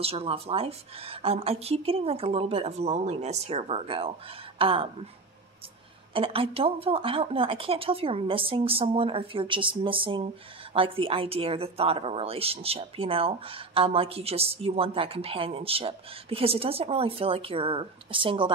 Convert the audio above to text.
Your love life. I keep getting like a little bit of loneliness here, Virgo. And I don't know, I can't tell if you're missing someone or if you're just missing like the idea or the thought of a relationship, you know? Like you want that companionship, because it doesn't really feel like you're singled